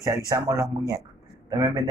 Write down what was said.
Comercializamos los muñecos. También vendemos.